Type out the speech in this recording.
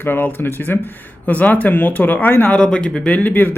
Tekrar altını çizeyim. Zaten motoru aynı araba gibi belli bir